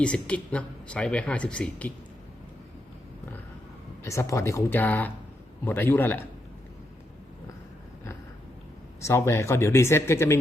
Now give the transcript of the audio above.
20 กิกเนาะใช้ไป 54 กิก ไอ้ support นี่คงจะหมดอายุแล้วแหละ ซอฟต์แวร์ก็เดี๋ยว reset ก็จะไม่